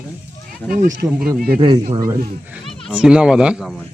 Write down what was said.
ইসলামপুরের গেটে। চীনাবাদাম।